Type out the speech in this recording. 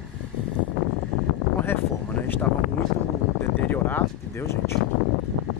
Uma reforma, né? Estava muito deteriorado, entendeu, gente?